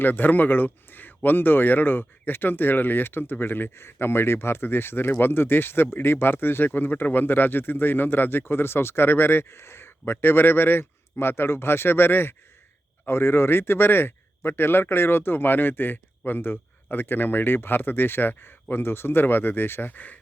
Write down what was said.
ಧರ್ಮಗಳು ಒಂದು ಎರಡು ಎಷ್ಟಂತ ಹೇಳಲಿ, ಎಷ್ಟಂತ ಬಿಡಲಿ. ನಮ್ಮ ಇಡೀ ಭಾರತ ದೇಶದಲ್ಲಿ ಒಂದು ದೇಶದ ಇಡೀ ಭಾರತ ದೇಶಕ್ಕೆ ಬಂದುಬಿಟ್ರೆ ಒಂದು ರಾಜ್ಯದಿಂದ ಇನ್ನೊಂದು ರಾಜ್ಯಕ್ಕೆ ಹೋದರೆ ಸಂಸ್ಕಾರ ಬೇರೆ, ಬಟ್ಟೆ ಬೇರೆ ಬೇರೆ, ಮಾತಾಡೋ ಭಾಷೆ ಬೇರೆ, ಅವರಿರೋ ರೀತಿ ಬೇರೆ. ಬಟ್ ಎಲ್ಲರ ಕಡೆ ಇರೋದು ಮಾನವೀಯತೆ ಒಂದು. ಅದಕ್ಕೆ ನಮ್ಮ ಇಡೀ ಭಾರತ ದೇಶ ಒಂದು ಸುಂದರವಾದ ದೇಶ.